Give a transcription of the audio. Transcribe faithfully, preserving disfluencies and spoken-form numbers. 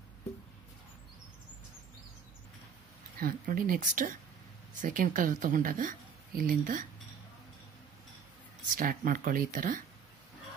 ಹಾಂ ನೋಡಿ, next second colour ತೊಗೊಂಡಾಗ ಇಲ್ಲಿಂದ ಸ್ಟಾರ್ಟ್ ಮಾಡ್ಕೊಳ್ಳಿ ಈ ಥರ.